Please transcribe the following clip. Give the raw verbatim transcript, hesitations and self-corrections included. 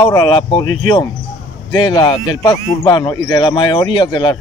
Ahora la posición de la, del Pacto Urbano y de la mayoría de las